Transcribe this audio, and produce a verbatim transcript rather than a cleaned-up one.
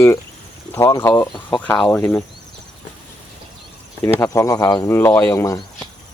ท้องเขาเขาขาวเห็นไหม เห็นไหมครับท้องเขาขาวมันลอยออกมา